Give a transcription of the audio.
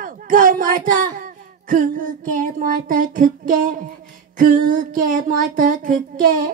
Go, Martha! Cook it, Martha, cook it. Cook it, Martha, cook it.